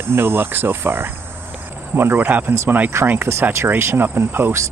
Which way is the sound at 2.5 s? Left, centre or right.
Right.